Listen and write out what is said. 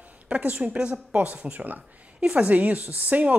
para que a sua empresa possa funcionar. E fazer isso sem o